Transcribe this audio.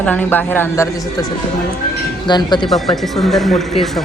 आणि बाहेर अंधार दिसत असेल तुम्हाला. गणपती बाप्पाची सुंदर मूर्ती आहे समोर.